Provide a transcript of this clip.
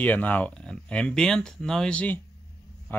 Here now an ambient noisy.